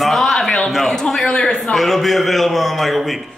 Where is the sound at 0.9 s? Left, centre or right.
Centre.